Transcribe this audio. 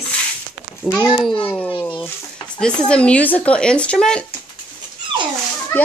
Ooh. This is a musical instrument? Yeah.